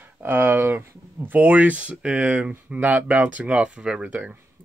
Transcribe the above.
voice and not bouncing off of everything.